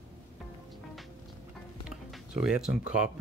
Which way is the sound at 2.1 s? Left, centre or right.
Centre.